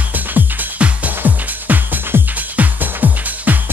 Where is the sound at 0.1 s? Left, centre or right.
Right.